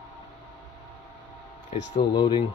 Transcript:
It's still loading.